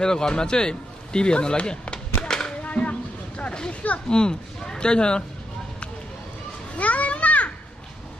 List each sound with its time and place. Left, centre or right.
0.0 s speech: centre
2.6 s a sound: left
4.1 s a man's voice: left
6.7 s children playing: left